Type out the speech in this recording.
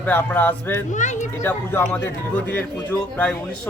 আপনারা আসবেন। এটা পুজো আমাদের দীর্ঘদিনের পুজো, প্রায় 1900।